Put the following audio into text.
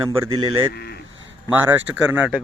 Number दिलेले आहेत. महाराष्ट्र, कर्नाटक.